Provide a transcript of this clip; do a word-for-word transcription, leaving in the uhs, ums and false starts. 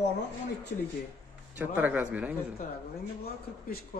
O'n ikkiligi. Kattaroq razmer, o'zi. Kattaroq. Endi bular qirq besh.